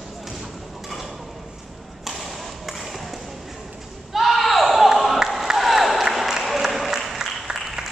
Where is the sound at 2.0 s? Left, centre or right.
Centre.